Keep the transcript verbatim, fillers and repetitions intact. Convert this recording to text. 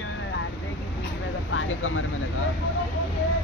उसके कमर में लगा।